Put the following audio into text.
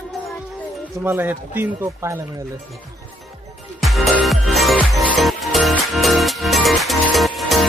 तुम्हाला हे तीन तोफ पाहायला मिळाले असतील.